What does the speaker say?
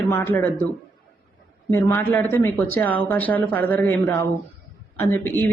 మాట్లాడొద్దు, మీరు మాట్లాడితే మీకు వచ్చే అవకాశాలు ఫర్దర్గా ఏం రావు అని చెప్పి ఈ.